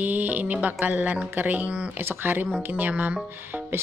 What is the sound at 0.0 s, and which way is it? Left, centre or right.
Speech, right.